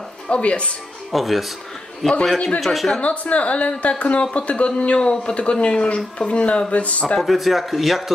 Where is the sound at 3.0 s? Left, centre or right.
Left.